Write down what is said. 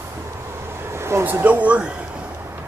Close the door.